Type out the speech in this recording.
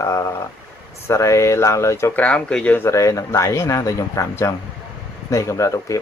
សារ៉េឡើងលើចុះក្រោមគឺយើងសារ៉េនឹងដៃណាដែលខ្ញុំប្រាប់អញ្ចឹងនេះកម្រិតរូបភាព។